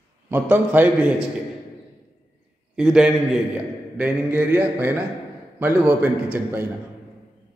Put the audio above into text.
మొత్తం 5 BHK. ఇది dining area. Dining area పైన మళ్ళీ ఓపెన్ కిచెన్ పైన.